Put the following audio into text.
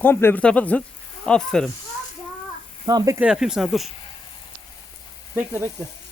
Komple bir tarafa da tut. Aferin. Tamam bekle yapayım sana dur. Bekle bekle.